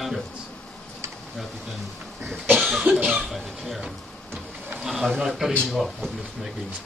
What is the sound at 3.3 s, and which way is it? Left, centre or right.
Speech, centre.